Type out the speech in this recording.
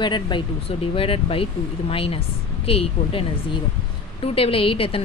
Divided by 2. So divided by 2, இது minus. Okay, equal to என்ன? 0. 2 table 8 எத்தனை?